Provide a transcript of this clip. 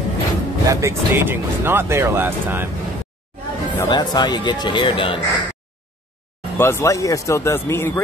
That big staging was not there last time. Now that's how you get your hair done. Buzz Lightyear still does meet and greet.